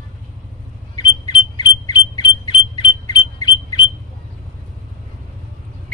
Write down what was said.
(no speech)